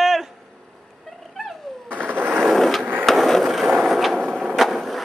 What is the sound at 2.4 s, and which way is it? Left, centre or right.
Skateboard, centre.